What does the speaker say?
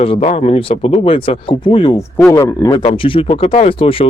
Каже, да, мені все подобається. Купую в поле. Ми там чуть-чуть покатались, тому що.